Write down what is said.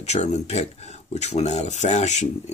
German pick, which went out of fashion.